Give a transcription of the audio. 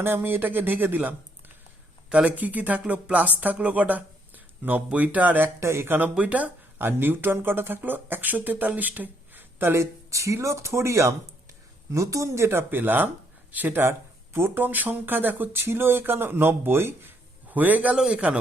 আমি এটাকে ঢেকে দিলাম। তাহলে কি কি থাকলো? প্লাস থাকলো কটা? 90টা আর একটা 91টা, আর নিউট্রন কটা থাকলো? 143টাই। তাহলে ছিল থোরিয়াম, নতুন যেটা পেলাম সেটার প্রোটন সংখ্যা দেখো ছিল 90, হয়ে গেল 91।